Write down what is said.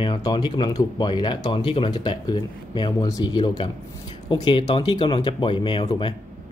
วตอนที่กำลังถูกปล่อยและตอนที่กำลังจะแตะพื้นแมวมวล4กิโลกรัม โอเค ตอนที่กำลังจะปล่อยแมวถูกไหม?